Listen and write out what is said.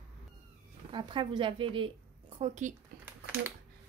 Après, vous avez les croquis.